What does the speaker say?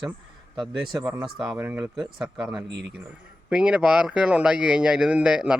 തദ്ദേശ ഭരണ സ്ഥാപനങ്ങൾക്ക് സർക്കാർ നൽകിയിരിക്കുന്നത്. അപ്പോൾ ഇങ്ങനെ പാർക്കുകൾ ഉണ്ടാക്കി കഴിഞ്ഞാൽ ഇതിന്റെ.